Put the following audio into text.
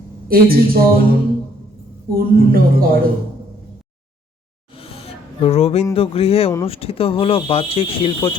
এ জীবন পূর্ণ করো। রবীন্দ্রগৃহে অনুষ্ঠিত হল বাচিক শিল্প।